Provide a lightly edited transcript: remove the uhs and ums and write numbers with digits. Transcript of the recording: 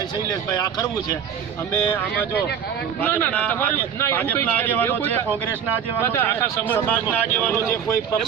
શૈલેષભાઈ આ કરવું છે. અમે આમાં જો ભાજપના આગેવાનો છે, કોંગ્રેસના આગેવાનો છે, સમાજના આગેવાનો છે, કોઈ પક્ષ.